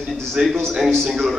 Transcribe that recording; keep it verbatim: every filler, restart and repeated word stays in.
It disables any singular.